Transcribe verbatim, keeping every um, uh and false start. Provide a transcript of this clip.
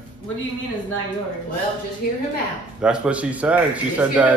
What do you mean it's not yours? Well, just hear him out. That's what she said. She said that.